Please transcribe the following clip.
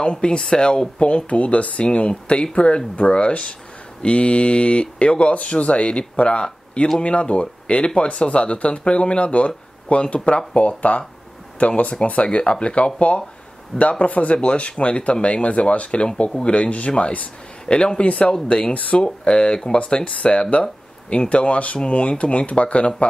É um pincel pontudo, assim, um tapered brush, e eu gosto de usar ele para iluminador. Ele pode ser usado tanto para iluminador quanto para pó, tá? Então você consegue aplicar o pó, dá para fazer blush com ele também, mas eu acho que ele é um pouco grande demais. Ele é um pincel denso, com bastante cerda, então eu acho muito, muito bacana.